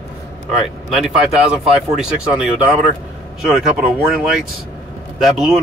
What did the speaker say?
All right, 95,546 on the odometer. Showed a couple of warning lights. That blue and